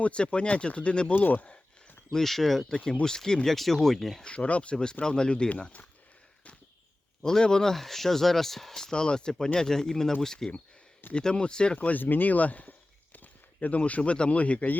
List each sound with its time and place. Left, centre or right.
0.0 s speech: left
1.1 s speech: left
2.1 s speech: centre
4.2 s speech: left
7.2 s speech: centre
11.8 s speech: left